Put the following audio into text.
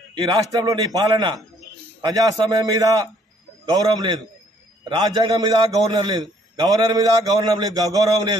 ఈ రాష్ట్రంలో నీ పాలన ప్రజాస్వామ్యం మీద గౌరవం లేదు, రాజ్యాంగం మీద గవర్నర్ లేదు, గవర్నర్ మీద గవర్నర్ లేదు, గౌరవం లేదు.